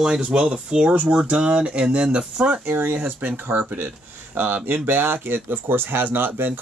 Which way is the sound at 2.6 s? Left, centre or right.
Right.